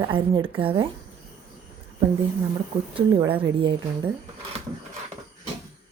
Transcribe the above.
അരിഞ്ഞെടുക്കാവേ. അപ്പം നമ്മുടെ കൊച്ചുള്ളി ഇവിടെ റെഡി ആയിട്ടുണ്ട്.